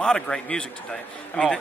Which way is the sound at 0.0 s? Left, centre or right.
Centre.